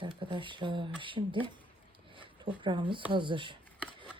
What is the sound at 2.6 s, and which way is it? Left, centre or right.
Speech, centre.